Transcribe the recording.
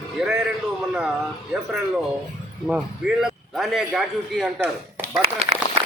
22 మొన్న ఏప్రిల్లో వీళ్ళ దాన్నే గ్రాట్యుటీ అంటారు, భద్రత.